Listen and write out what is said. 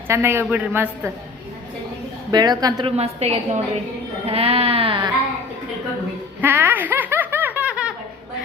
ಚಂದಾಗ್ಯಾವ ಬಿಡ್ರಿ, ಮಸ್ತ್. ಬೆಳಕಂತ್ರು ಮಸ್ತ್ ಆಗೈತೆ ನೋಡ್ರಿ. ಹಾಂ.